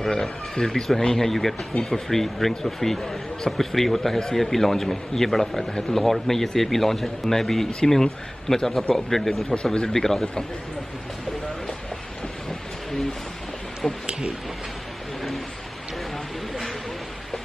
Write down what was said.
Facilities तो हैं ही हैं, you get food for free, drinks for free, सब कुछ फ्री होता है CIP lounge में। ये बड़ा फ़ायदा है। तो लाहौर में ये CIP lounge है, मैं भी इसी में हूँ, तो मैं चाहता आपको अपडेट दे दूँ, थोड़ा सा विजिट भी करा देता हूँ। ओके।